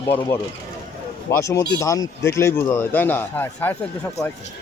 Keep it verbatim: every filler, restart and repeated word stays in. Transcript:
বড় বড় বাসমতি ধান দেখলেই বোঝা যায়, তাই না? হ্যাঁ, সাড়ে চোদ্দোশো কয়েছে।